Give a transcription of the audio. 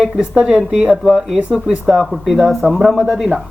ಕ್ರಿಸ್ತ ಜಯಂತಿ ಅಥವಾ ಯೇಸು ಕ್ರಿಸ್ತ ಹುಟ್ಟಿದ ಸಂಭ್ರಮದ ದಿನ.